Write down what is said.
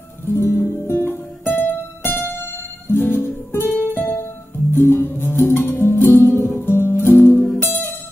(no speech)